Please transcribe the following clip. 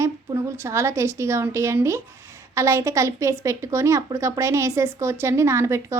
పునుగులు చాలా టేస్టీగా ఉంటాయండి. అలా అయితే కలిపేసి పెట్టుకొని అప్పటికప్పుడైనా వేసేసుకోవచ్చండి, నానబెట్టుకో.